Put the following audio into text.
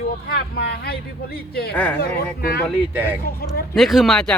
วภาพมาให้พี่พอลลี่แจก ให้คุณพอลลี่แจก นี่คือมาจาก